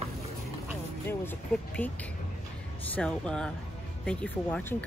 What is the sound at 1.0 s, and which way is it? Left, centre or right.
Speech, centre.